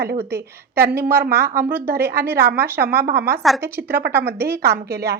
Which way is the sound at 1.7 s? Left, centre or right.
Centre.